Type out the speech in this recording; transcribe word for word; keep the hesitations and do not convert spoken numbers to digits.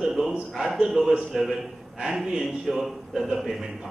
The loans at the lowest level and we ensure that the payment comes.